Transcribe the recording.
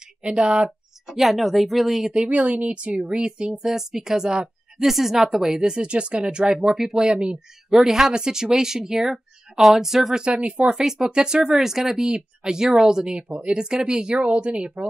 And yeah, no, they really need to rethink this because this is not the way. This is just going to drive more people away. I mean, we already have a situation here on Server 74 Facebook. That server is going to be a year old in April. It is going to be a year old in April.